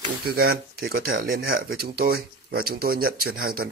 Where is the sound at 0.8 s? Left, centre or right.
Right.